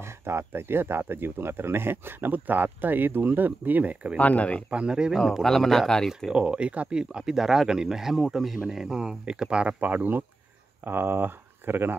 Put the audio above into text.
තාත්තා හිටියා. තාත්තා ජීවිතුන් අතර නැහැ. නමුත් තාත්තා ඒ දුන්න මේ එක වෙන්න පුළුවන්. පන්නරේ වෙන්න පුළුවන්. කළමනාකාරීත්වය. ඔව්, ඒක අපි දරාගෙන ඉන්නවා. හැමෝටම එහෙම නෑනේ. එකපාරක් පාඩු වුණොත් කරගෙන.